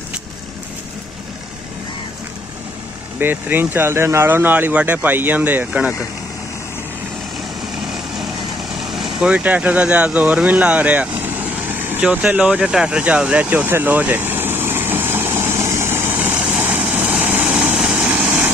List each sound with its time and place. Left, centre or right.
3.2 s speech: right
8.7 s vehicle: centre
9.3 s speech: centre
12.1 s vehicle: centre